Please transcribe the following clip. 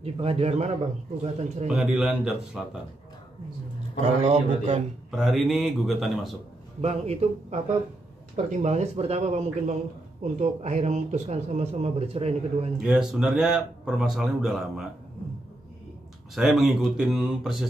Di pengadilan mana, Bang, gugatan cerai? Pengadilan Jakarta Selatan. Kalau bukan Per hari ini gugatannya masuk. Bang, itu apa pertimbangannya seperti apa, Bang, mungkin Bang, untuk akhirnya memutuskan sama-sama bercerai ini keduanya? Ya, sebenarnya permasalahannya udah lama. Saya mengikuti persis.